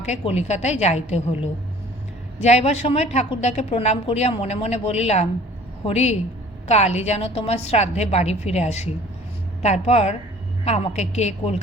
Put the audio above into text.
কলিকাতায় যাইতে হলো। যাইবার সময় ঠাকুরদাকে প্রণাম করিয়া মনে মনে বলিলাম, হরি, কালই যেন তোমার শ্রাদ্ধে বাড়ি ফিরে আসি, তারপর আমাকে কে কলকাতা।